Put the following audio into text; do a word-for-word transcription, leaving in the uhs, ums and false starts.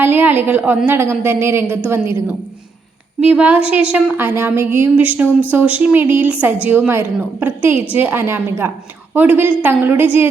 മലയാളികൾ ഒന്നടങ്കം തന്നെ രംഗത്തു വന്നിരുന്നു. വിവാഹശേഷം അനാമികയും വിഷ്ണുവും സോഷ്യൽ മീഡിയയിൽ സജീവമായിരുന്നു. പ്രത്യേകിച്ച് അനാമിക. ഒടുവിൽ തങ്ങളുടെ ജീവിതത്തിൽ.